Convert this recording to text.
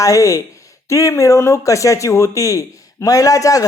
आहे. ती मिरवणूक कशाची होती? महिलाच्या.